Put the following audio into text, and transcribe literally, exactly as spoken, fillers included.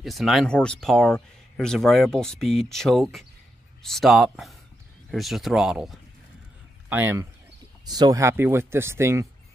It's a nine horsepower. Here's a variable speed choke, stop. Here's your throttle. I am so happy with this thing.